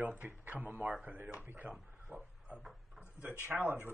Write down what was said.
Don't become a marker. They don't become. Well, the challenge with